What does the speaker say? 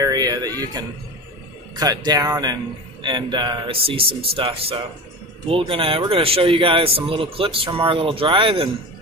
Area that you can cut down and see some stuff. So we're gonna show you guys some little clips from our little drive and.